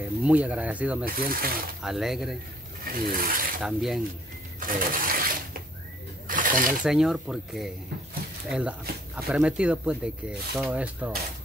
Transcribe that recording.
Muy agradecido me siento, alegre y también con el Señor, porque Él ha permitido pues de que todo esto.